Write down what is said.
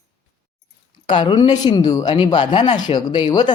कारुण्य सिंधू आणि बाधानाशक दैवत.